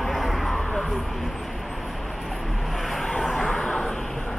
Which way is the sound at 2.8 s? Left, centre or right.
Centre.